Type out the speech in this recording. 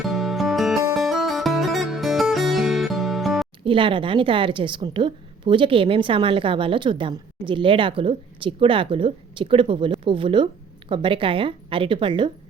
ఇలా రథాన్ని తయారు చేసుకుంటూ పూజకి ఏమేం సామాన్లు కావాలో చూద్దాం. జిల్లేడాకులు, చిక్కుడాకులు, చిక్కుడు పువ్వులు, కొబ్బరికాయ, అరటిపళ్ళు.